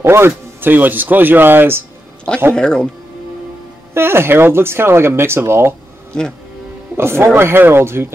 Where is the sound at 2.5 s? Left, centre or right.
Centre.